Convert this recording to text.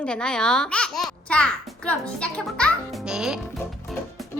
되나요? 네. 자, 그럼 시작해볼까? 네.